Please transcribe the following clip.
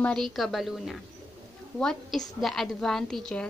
Marie Cabaluna. What is the advantages